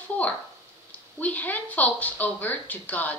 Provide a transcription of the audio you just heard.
4. We hand folks over to God.